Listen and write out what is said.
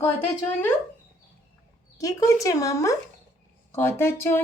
কথা শোনো, কি করছে মামা? কথা।